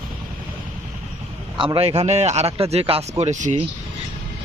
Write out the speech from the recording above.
আমরা এখানে আর একটা যে কাজ করেছি।